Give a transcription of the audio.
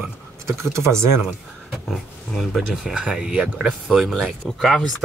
Mano, o que eu tô fazendo, mano? Uma limpadinha. Aí, agora foi, moleque. O carro está